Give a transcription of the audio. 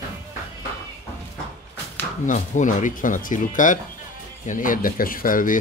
Na, Hunor, itt van a cilukár. Ilyen érdekes felvétel.